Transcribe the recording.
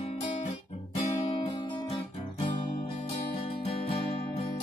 (no speech)